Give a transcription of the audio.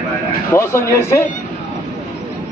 మోసం చేసి.